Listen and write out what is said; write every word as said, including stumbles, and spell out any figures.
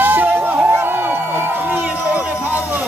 Schöner hoher Luft und clean ohne Paddel.